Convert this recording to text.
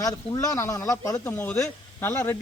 அது ஃபுல்லாக நல்லா நல்லா பழுத்தும் போது நல்லா ரெட்.